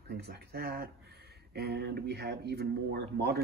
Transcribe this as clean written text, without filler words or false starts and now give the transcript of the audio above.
Things like that. And we have even more modern